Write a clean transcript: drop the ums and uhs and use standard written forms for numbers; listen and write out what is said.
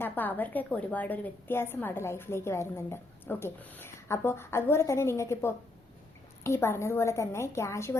അപ്പോൾ അവർക്കൊക്കെ ഒരുപാടൊരു വ്യത്യാസം അവരുടെ ലൈഫിലേക്ക് വരുന്നുണ്ട്. ഓക്കെ, അപ്പോൾ അതുപോലെ തന്നെ നിങ്ങൾക്കിപ്പോൾ ഈ പറഞ്ഞതുപോലെ തന്നെ ക്യാഷ്.